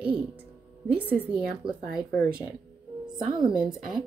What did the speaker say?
8. This is the Amplified Version. Solomon's